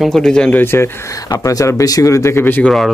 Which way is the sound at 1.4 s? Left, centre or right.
Left.